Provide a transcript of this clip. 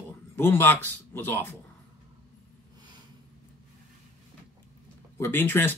Boombox was awful. We're being transparent.